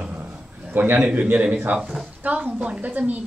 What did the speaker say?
ผลงานอื่นๆมีอะไรไหมครับ ก็ของฝนก็จะมี